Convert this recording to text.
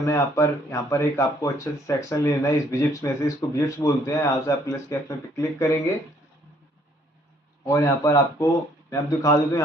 यहाँ पर एक आपको अच्छे से सेक्शन लेना है इस विजिट्स में से, इसको विजिट्स बोलते हैं। यहाँ से आप प्लस के ऑप्शन पे क्लिक करेंगे और यहाँ पर आपको मैं आप दिखा देता हूँ।